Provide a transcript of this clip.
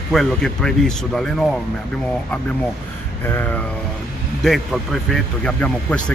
Quello che è previsto dalle norme, abbiamo detto al prefetto che abbiamo queste